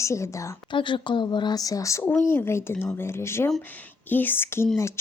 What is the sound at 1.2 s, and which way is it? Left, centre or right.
Speech, left.